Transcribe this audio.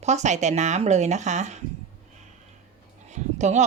เพราะใส่แต่น้ำเลยนะคะ ถั่วงอก